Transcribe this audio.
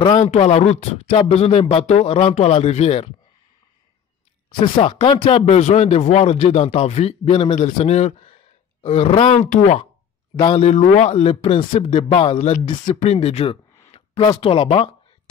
Rends-toi à la route. Tu as besoin d'un bateau, rends-toi à la rivière. C'est ça. Quand tu as besoin de voir Dieu dans ta vie, bien-aimé du Seigneur, rends-toi dans les lois, les principes de base, la discipline de Dieu. Place-toi là-bas.